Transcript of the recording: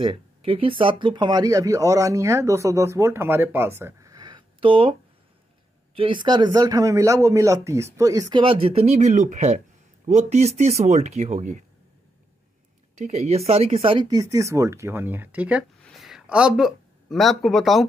क्योंकि 7 लूप हमारी अभी और आनी है, 210 वोल्ट हमारे पास है। तो जो इसका रिजल्ट हमें मिला वो मिला 30। तो इसके बाद जितनी भी लूप है वो 30-30 वोल्ट की होगी, ठीक है। ये सारी की सारी 30-30 वोल्ट की होनी है, ठीक है। अब मैं आपको बताऊं।